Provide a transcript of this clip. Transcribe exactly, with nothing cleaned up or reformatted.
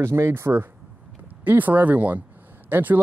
Is made for E for everyone. Entry